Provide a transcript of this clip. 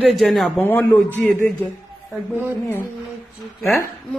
Edé jẹ ni àbọ̀ wọn ló jí edé jẹ? Ẹgbẹ́ ní ẹ. Ẹ́.